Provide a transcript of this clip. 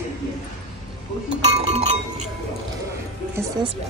Estas